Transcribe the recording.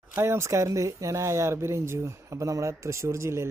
Hi, നമസ്കാരമുണ്ട്. ഞാൻ IRB Ranju. അപ്പോൾ നമ്മുടെ തൃശ്ശൂർ ജില്ലയിലെ